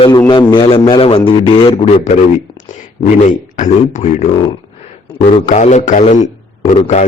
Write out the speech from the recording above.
மேல மேல வந்துகிட்டே இருக்கக்கூடிய பிறவி வினை அது போயிடும். ஒரு கால கலல், ஒரு கால.